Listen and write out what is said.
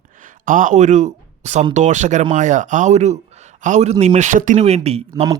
ആ ഒരു സന്തോഷകരമായ ആ ഒരു നിമിഷത്തിന് വേണ്ടി നമുക്ക്.